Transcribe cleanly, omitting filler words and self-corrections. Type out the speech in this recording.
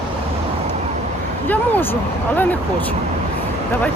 Я можу, але не хочу. Давайте.